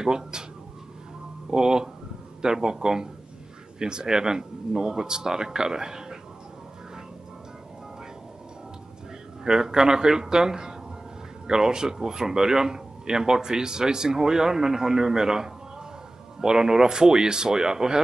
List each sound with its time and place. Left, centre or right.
0.0 s speech: centre
1.5 s speech: centre
9.4 s speech: centre